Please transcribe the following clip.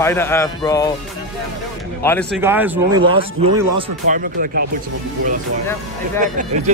China F, bro. Honestly, guys, we only lost for karma because I cowboyed someone before. That's why. Yeah, exactly.